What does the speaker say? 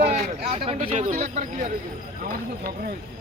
আধা ঘন্টা সময় দিলে একবার ক্লিয়ার হয়ে যাবে। আমাদের ঝগড়া হয়েছে।